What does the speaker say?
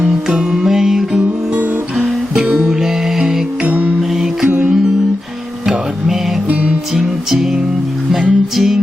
ก็ไม่รู้ ดูแลก็ไม่คุ้น กอดแม่อุ่นจริงๆ มันจริง